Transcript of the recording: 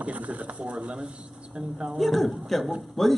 Get into the four limits, spending power. Yeah, good. Okay, well, what